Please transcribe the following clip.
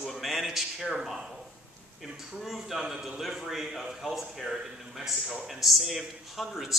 A managed care model, improved on the delivery of health care in New Mexico, and saved hundreds